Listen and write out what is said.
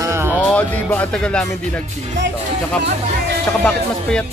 Oh, di ba? Ang tagal namin di nagkita. Tsaka bakit mas payat?